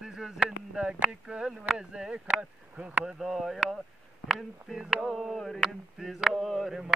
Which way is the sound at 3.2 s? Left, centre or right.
Centre.